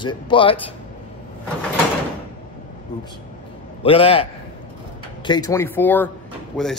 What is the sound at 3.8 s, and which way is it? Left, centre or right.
Speech, centre.